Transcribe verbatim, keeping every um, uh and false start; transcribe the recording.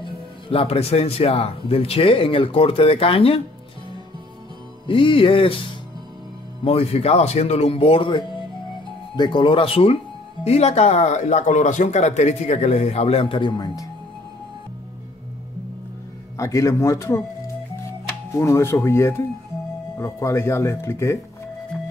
La presencia del Che en el corte de caña, y es modificado haciéndole un borde de color azul y la, la coloración característica que les hablé anteriormente. Aquí les muestro uno de esos billetes, los cuales ya les expliqué.